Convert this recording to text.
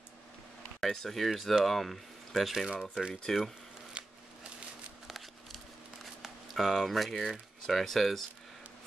Alright, so here's the Benchmade Model 32. Right here, sorry, it says